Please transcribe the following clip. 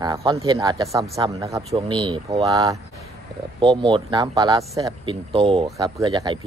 คอนเทนต์อาจจะซ้ำๆนะครับช่วงนี้ เพราะว่าโปรโมทน้ำปลาร้าแซ่บปิ่นโตครับ เพื่ออยากให้พี่